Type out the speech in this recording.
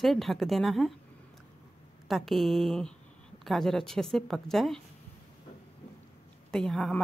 ढक देना है ताकि गाजर अच्छे से पक जाए। तो यहाँ हमारा।